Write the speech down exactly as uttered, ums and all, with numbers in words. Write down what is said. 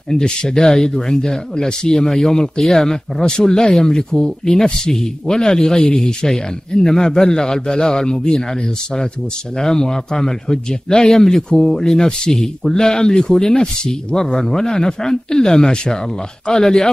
عند الشدائد وعند لا سيما يوم القيامة. الرسول لا يملك لنفسه ولا لغيره شيئا، إنما بلغ البلاغ المبين عليه الصلاة والسلام وأقام الحجة. لا يملك لنفسه، قل لا أملك لنفسي ضرا ولا نفعا إلا ما شاء الله. قال.